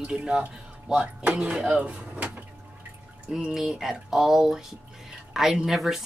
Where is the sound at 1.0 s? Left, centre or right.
Right.